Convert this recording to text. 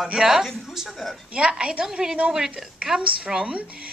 No, I didn't. Who said that? Yeah, I don't really know where it comes from.